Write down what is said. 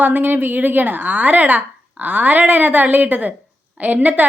വന്നിങ്ങനെ വീഴുകയാണ്. ആരാടാ ആരാടാ എന്നെ തള്ളിയിട്ടത്? എന്നെ